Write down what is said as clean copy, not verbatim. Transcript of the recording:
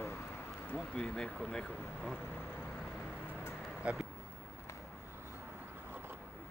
Ubi neko nekog. A.